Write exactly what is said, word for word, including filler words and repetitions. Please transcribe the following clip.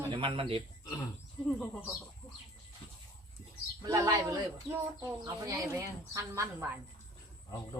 อันนี้มันมันดิบ มันละลายไปเลยบ่ เอาไปใหญ่ไปหั่นมันบาน เอา